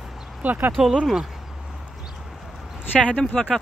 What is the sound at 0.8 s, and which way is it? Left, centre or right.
Speech, centre.